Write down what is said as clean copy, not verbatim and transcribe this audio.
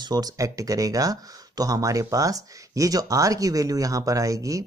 Source act करेगा तो हमारे पास ये जो R की वैल्यू यहाँ पर आएगी।